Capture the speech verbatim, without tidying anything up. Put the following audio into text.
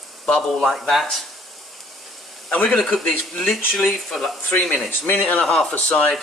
Bubble like that. And we're gonna cook these literally for like three minutes, minute and a half a side.